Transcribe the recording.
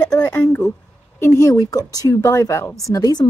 At the right angle. In here we've got two bivalves. Now these are